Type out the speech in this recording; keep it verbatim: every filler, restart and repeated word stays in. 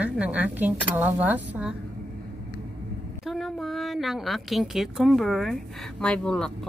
Ng aking kalabasa. Ito naman ang aking cucumber. May bulaklak.